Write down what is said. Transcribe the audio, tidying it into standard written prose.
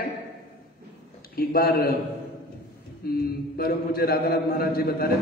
एक बार परम पूज्य राधानाथ महाराज जी बता रहे।